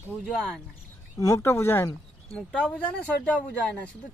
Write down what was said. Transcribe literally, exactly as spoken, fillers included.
বুঝায় না। মুখটা বোঝায় না। মুখটাও বোঝায় না, শরীরটাও বোঝায় না, শুধু।